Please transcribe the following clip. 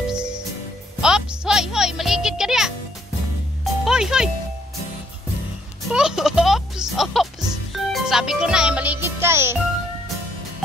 Ops, hoy, hoy, maligid ka diya. Hoy, hoy. Ops, ops. Sabi ko na eh, maligid ka eh.